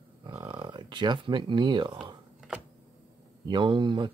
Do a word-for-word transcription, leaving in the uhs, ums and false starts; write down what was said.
Uh, Jeff McNeil. Yoan.